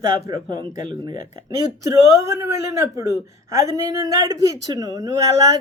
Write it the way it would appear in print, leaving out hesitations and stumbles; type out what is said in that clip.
ప్రభావం కలుగునుగాక. నీవు త్రోవను వెళ్ళినప్పుడు అది నేను నడిపించును. నువ్వు అలా.